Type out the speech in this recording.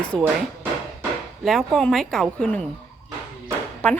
สวยๆ แล้วก็ไม้เก่าคือหนึ่ง ปัญ